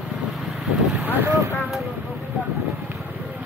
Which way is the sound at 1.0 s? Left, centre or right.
Right.